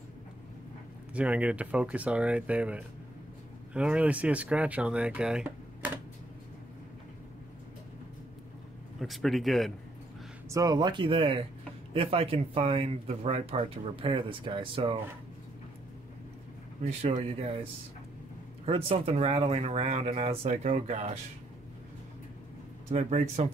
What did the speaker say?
See if I can get it to focus all right there, but I don't really see a scratch on that guy. Looks pretty good. So lucky there, if I can find the right part to repair this guy. So let me show you guys. Heard something rattling around and I was like, oh gosh, did I break something?